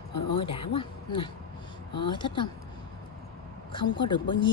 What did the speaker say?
Trời ơi đã quá nè. Trời ơi thích không? Không có được bao nhiêu.